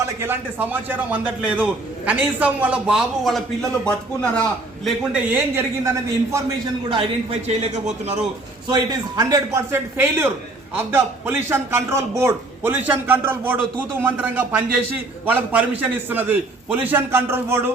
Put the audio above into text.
వాళ్ళకి ఎలాంటి సమాచారం అందట్లేదు. కనీసం వాళ్ళ బాబు, వాళ్ళ పిల్లలు బతుకున్నారా లేకుంటే ఏం జరిగింది అనేది ఇన్ఫర్మేషన్ కూడా ఐడెంటిఫై చేయలేకపోతున్నారు. So it is 100% failure of the Pollution Control Board. Pollution Control Board తూతు మంత్రంగా పనిచేసి వాళ్ళకు పర్మిషన్ ఇస్తున్నది. Pollution control board.